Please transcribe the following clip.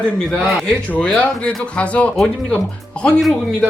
됩니다. 해줘야 그래도 가서 어딥니까? 뭐, 허니로그입니다.